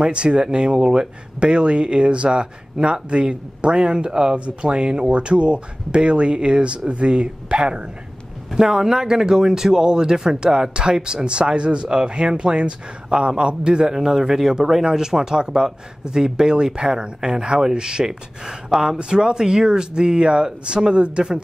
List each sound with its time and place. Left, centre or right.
0.0 s speech: right
8.5 s speech: centre
13.9 s speech: centre